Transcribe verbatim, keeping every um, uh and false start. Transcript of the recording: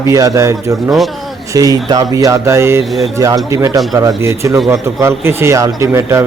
আদায়ের জন্য, সেই দাবি আদায়ের যে আলটিমেটাম তারা দিয়েছিল গতকালকে, সেই আলটিমেটাম।